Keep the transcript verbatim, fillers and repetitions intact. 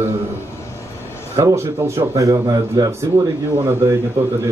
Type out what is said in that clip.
Хороший толчок, наверное, для всего региона, да и не только для.